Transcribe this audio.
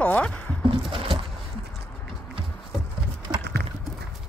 Hoor.